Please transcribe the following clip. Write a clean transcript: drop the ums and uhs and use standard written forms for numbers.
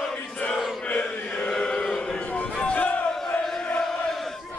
2 million.